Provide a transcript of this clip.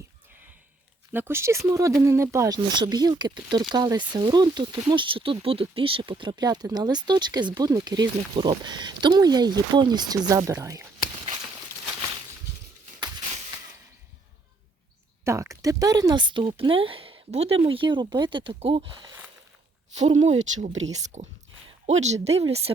На кущі смородини не бажано, щоб гілки торкалися ґрунту, тому що тут будуть більше потрапляти на листочки збудники різних хвороб. Тому я її повністю забираю. Так, тепер наступне будемо їй робити таку формуючу обрізку. Отже, дивлюся.